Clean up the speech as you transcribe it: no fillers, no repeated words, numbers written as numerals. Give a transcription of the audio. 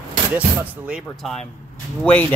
This cuts the labor time way